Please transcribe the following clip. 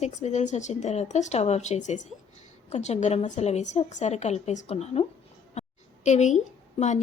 6 whistles వచ్చిన తర్వాత stove off చేసేసి కొంచెం గరం మసాలా వేసి ఒకసారి కలిపేసుకున్నాను. ఇవి మా.